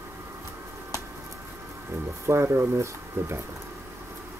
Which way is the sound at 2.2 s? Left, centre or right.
Right.